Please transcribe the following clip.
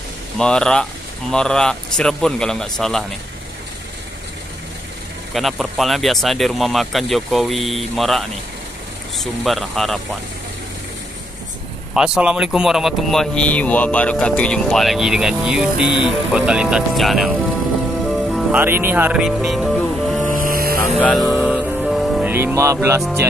Merak Cirebon kalau nggak salah nih. Karena perpalnya biasanya di rumah makan Jokowi Merak nih, Sumber Harapan. Assalamualaikum warahmatullahi wabarakatuh. Jumpa lagi dengan Yudi Kota Lintas Channel. Hari ini hari Minggu, tanggal 15 Januari.